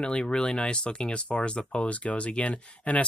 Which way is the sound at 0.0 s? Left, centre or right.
Left.